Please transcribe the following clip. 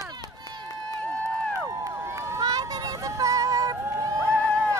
Hi, Phineas and Ferb!